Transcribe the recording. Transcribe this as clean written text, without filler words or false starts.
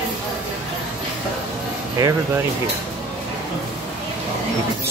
Everybody here. You can